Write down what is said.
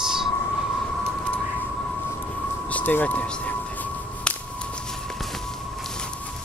Just stay right there, stay right there.